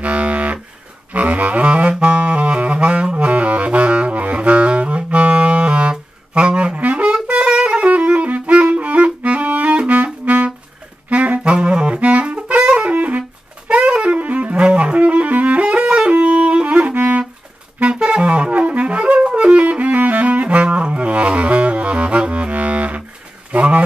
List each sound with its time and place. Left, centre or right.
0.0 s a sound: right
1.1 s saxophone: right
7.2 s music: right
11.1 s saxophone: right
12.9 s saxophone: right
16.9 s music: right
17.7 s music: right
23.5 s a sound: right